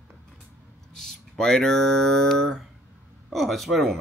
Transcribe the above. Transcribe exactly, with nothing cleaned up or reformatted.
Spider... Oh, it's Spider-Woman.